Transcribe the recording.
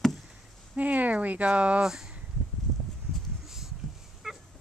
There we go.